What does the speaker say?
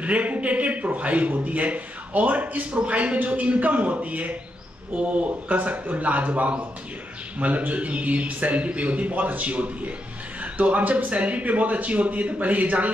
Reputed profile होती है और इस प्रोफाइल में जो इनकम होती है वो कह सकते हो लाजवाब होती है। मतलब जो इनकी सैलरी पे होती है बहुत अच्छी होती है। तो अब जब सैलरी पे बहुत अच्छी होती है तो पहले ये जान।